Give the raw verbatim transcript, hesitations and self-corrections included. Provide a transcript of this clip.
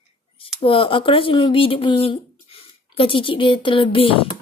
Sebab aku rasa maybe dia punya gacha chip dia terlebih.